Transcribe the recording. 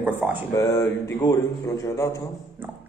È facile. Beh, il rigore, se non c'è data? No.